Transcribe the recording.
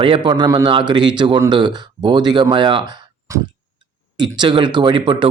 അറിയപ്പെടണമെന്ന് ആഗ്രഹിച്ചുകൊണ്ട് ഭൗതികമായ ഇച്ഛകൾക്ക് വഴിപ്പെട്ടു.